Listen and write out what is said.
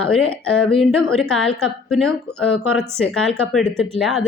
വീണ്ടും ഒരു കാൽ കപ്പിന് കുറച്ച്, കാൽ കപ്പ് എടുത്തിട്ടില്ല.